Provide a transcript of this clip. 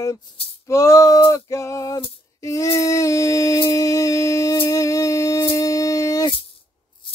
פה כאן.